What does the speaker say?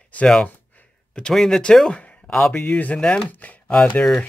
So between the two, I'll be using them. They're